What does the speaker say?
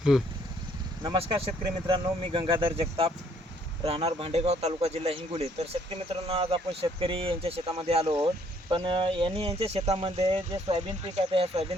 नमस्कार शेतकरी मित्रांनो, मी गंगाधर जगताप, राहणार भांडेगाव, तालुका जिल्हा हिंगोली. तर शेतकरी मित्रांनो, आज आपण शेतकरी यांच्या शेतामध्ये आलो आहोत. पण यांनी यांच्या शेतामध्ये जे सोयाबीन पीक आहे, त्या सोयाबीन.